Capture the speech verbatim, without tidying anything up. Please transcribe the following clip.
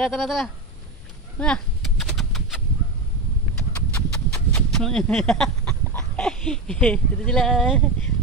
Tara, tara, tara. Na. Ito sila.